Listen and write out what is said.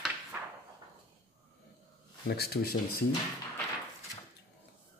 Next we shall see.